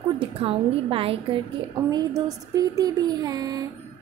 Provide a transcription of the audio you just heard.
आपको दिखाऊंगी बाय करके। और मेरी दोस्त प्रीति भी है।